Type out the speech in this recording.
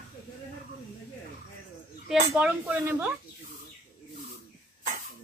তেল গরম করে নেব।